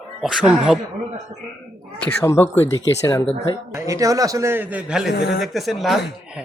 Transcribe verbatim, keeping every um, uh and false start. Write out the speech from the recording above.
অসম্ভব কে সম্ভব করে দেখিয়েছেন আমজাদ ভাই। এটা হলো আসলে যে ভ্যালে যেটা দেখতেছেন লাল। হ্যাঁ।